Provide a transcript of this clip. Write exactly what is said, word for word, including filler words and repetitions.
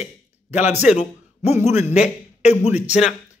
Galamsey no, mungu no nnɛ, engu no kyena.